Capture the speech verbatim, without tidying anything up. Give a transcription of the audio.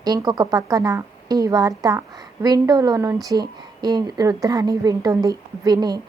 ఇంకొక పక్కన ఈ వార్త విండోలో నుంచి ఈ రుద్రాని వింటుంది. విని.